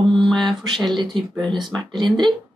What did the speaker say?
Om forskjellige typer smertelindring.